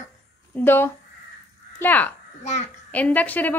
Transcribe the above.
ദോ ല. എന്തക്ഷരം?